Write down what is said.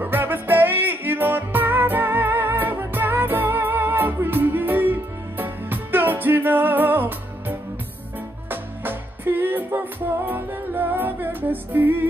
Forever staying on my memory. Don't you know? People fall in love in mysterious.